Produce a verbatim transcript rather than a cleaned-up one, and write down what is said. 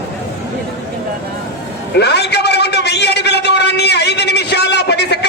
నాలుగవ రౌండ్ వెయ్యి అడుగుల దూరాన్ని ఐదు నిమిషాల పది సెకండ్ల.